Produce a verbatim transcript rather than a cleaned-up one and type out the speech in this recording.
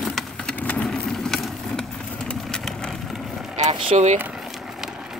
Actually.